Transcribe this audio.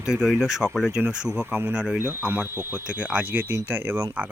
রইল, সকলের জন্য শুভকামনা রইল আমার পক্ষ থেকে আজকের দিনটা এবং।